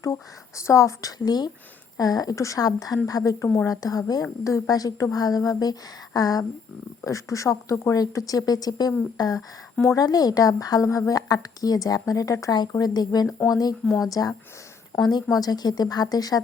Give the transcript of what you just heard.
একটু সফটলি, একটু সাবধানভাবে একটু মোড়াতে হবে। দুই পাশ একটু ভালোভাবে একটু শক্ত করে একটু চেপে চেপে মোড়ালে এটা ভালোভাবে আটকিয়ে যায়। আপনারা এটা ট্রাই করে দেখবেন, অনেক মজা, অনেক মজা খেতে। ভাতের সাথে।